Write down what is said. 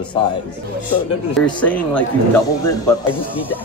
The size. So you're saying like you doubled it, but I just need to.